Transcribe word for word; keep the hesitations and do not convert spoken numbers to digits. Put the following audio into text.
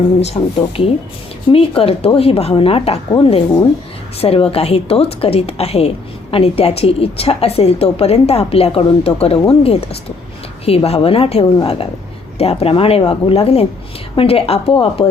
म्हणून सांगतो की मी करतो ही भावना टाकून देऊन सर्व काही तोच करीत आहे आणि त्याची इच्छा असेल तोपर्यंत आपल्याकडून तो करवून घेत असतो, ही भावना ठेवून वागावे. त्याप्रमाणे वागू लागले म्हणजे आपोआपच.